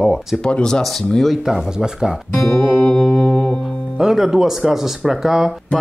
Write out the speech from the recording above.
Ó, você pode usar assim, em oitavas, vai ficar dó. Anda duas casas para cá.